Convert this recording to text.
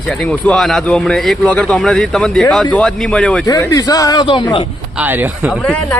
Setting ઓછું. હા, ના જો હમણે એક લોગર તો હમણાંથી તમને દેખાવા જોવા જ નહીં મળ્યો હોય છે. ઠેઠ ડીસા આવ્યો તો હમણાં. આ રહ્યો. હમણાં.